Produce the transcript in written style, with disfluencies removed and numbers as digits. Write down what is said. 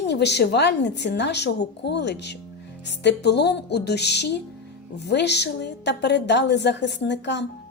Вишивальниці нашого коледжу з теплом у душі вишили та передали захисникам.